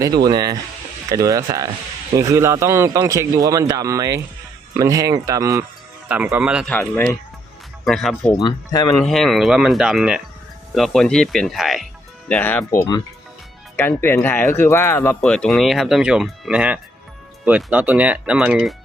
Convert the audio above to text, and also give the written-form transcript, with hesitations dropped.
ให้ดูนะกระดูรักษานี่คือเราต้องเช็คดูว่ามันดำไหม มันแห้งต่ำกว่ามาตรฐานไหม นะครับผมถ้ามันแห้งหรือว่ามันดำเนี่ย เราควรที่จะเปลี่ยนถ่ายนะครับผม การเปลี่ยนถ่ายก็คือว่าเราเปิดตรงนี้ครับท่านผู้ชมนะฮะ เปิดน็อตตัวเนี้ยน้ำมัน